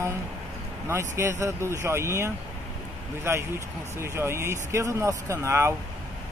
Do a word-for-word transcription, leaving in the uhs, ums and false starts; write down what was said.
Não esqueça do joinha, nos ajude com o seu joinha, inscreva no nosso canal.